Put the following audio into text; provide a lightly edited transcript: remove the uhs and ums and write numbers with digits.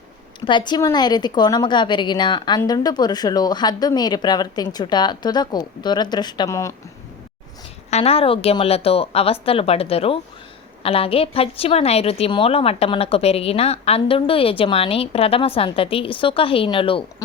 పశ్చిమ నైరుతి కోణముగా పెరిగిన అందుండు పురుషులు హద్దు మీరి ప్రవర్తించుట తుదకు దురదృష్టము, అనారోగ్యములతో అవస్థలు పడుదురు. అలాగే పశ్చిమ నైరుతి మూలమట్టమునకు పెరిగిన అందుండు యజమాని ప్రథమ సంతతి సుఖహీనులు.